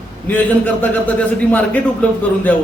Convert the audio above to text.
नियोजन करता करता त्यासाठी मार्केट उपलब्ध करून द्यावं.